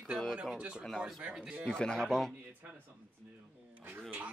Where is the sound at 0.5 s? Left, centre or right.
Centre.